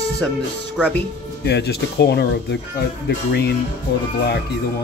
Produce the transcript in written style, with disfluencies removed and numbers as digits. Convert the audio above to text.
Some scrubby. Yeah, just a corner of the green or the black, either one.